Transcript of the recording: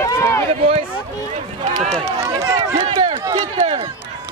Stay with it, boys. Get there, get there.